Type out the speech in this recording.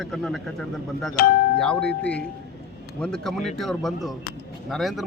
ಅನ್ನೋ ಲೆಕ್ಕಾಚಾರದಲ್ಲಿ ಬಂದಾಗ ಯಾವ ರೀತಿ ಒಂದು ಕಮ್ಯುನಿಟಿಯವ್ರು ಬಂದು ನರೇಂದ್ರ.